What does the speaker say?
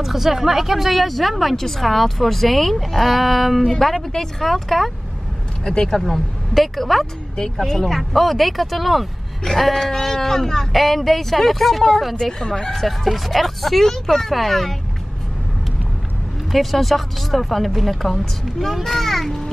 Gezegd, maar ik heb zojuist zwembandjes gehaald voor Zeen. Waar heb ik deze gehaald, Ka? Decathlon. Wat? Decathlon. Oh, Decathlon. En deze zijn echt super fijn. Dekamarkt, zegt hij. Is echt super fijn. Heeft zo'n zachte stof aan de binnenkant. Mama.